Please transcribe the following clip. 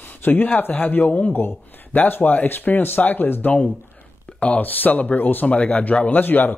So you have to have your own goal. That's why experienced cyclists don't celebrate, oh, somebody got dropped, unless you're at a